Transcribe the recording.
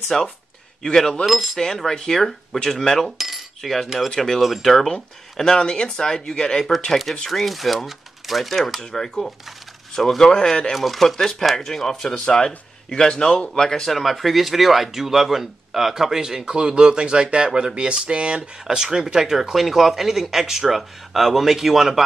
Itself, you get a little stand right here, which is metal, so you guys know it's going to be a little bit durable. And then on the inside, you get a protective screen film right there, which is very cool. So we'll go ahead and we'll put this packaging off to the side. You guys know, like I said in my previous video, I do love when companies include little things like that, whether it be a stand, a screen protector, a cleaning cloth, anything extra will make you want to buy.